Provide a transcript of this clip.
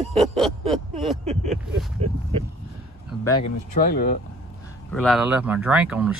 I'm backing this trailer up. Realized I left my drink on the